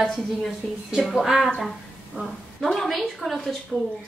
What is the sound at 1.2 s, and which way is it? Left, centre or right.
A woman's voice, centre.